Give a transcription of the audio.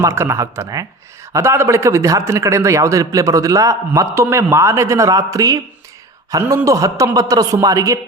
ಮಾರ್ಕನ್ನು ಹಾಕ್ತಾನೆ. ಅದಾದ ಬಳಿಕ ವಿದ್ಯಾರ್ಥಿನಿ ಕಡೆಯಿಂದ ಯಾವುದೇ ರಿಪ್ಲೈ ಬರೋದಿಲ್ಲ. ಮತ್ತೊಮ್ಮೆ ಮಾರನೇ ದಿನ ರಾತ್ರಿ 11:19 ಸುಮಾರಿಗೆ.